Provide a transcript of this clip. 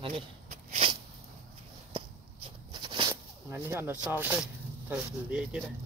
ថ្ងៃនេះអត់នៅសល់ទេត្រូវលាយទៀត។